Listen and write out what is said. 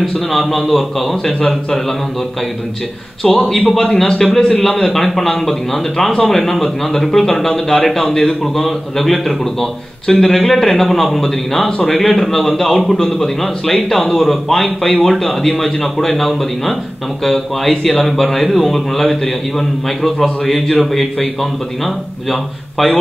வந்து நார்மலாக வந்து ஒர்க் ஆகும், சென்சார் எல்லாமே வந்து ஒர்க் ஆகிட்டு இருந்துச்சு. ஸோ இப்போ பார்த்தீங்கன்னா ஸ்டெபிலைசர் இல்லாமல் இதை கனெக்ட் பண்ணாங்கன்னு பார்த்தீங்கன்னா அந்த டிரான்ஸ்ஃபார்மர் என்னன்னு பார்த்தீங்கன்னா அந்த ரிப்பிள் கரண்ட்டை வந்து டேரெக்டாக வந்து எது கொடுக்கும், ரெகுலேட்டர் கொடுக்கும். ஸோ இந்த ரெகுலேட்டர் என்ன பண்ணும் அப்படின்னு பார்த்தீங்கன்னா, ஸோ ரெகுலேட்டர்ல வந்து அவுட்புட் வந்து பார்த்தீங்கன்னா ஸ்லைட்டாக வந்து ஒரு 0.5 வோல்ட் அதிகமாச்சுன்னா கூட என்ன ஆகும்னு பார்த்தீங்கன்னா நமக்கு ஐசி எல்லாமே பர்ன் ஆயிருது. உங்களுக்கு நல்லாவே தெரியும். Even micro processor 8085 வந்து பார்த்தீங்கன்னா 5